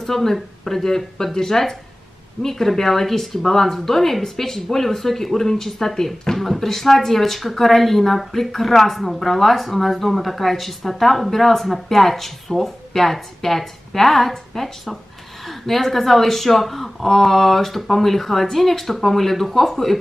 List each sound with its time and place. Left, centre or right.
0.0 s speech: centre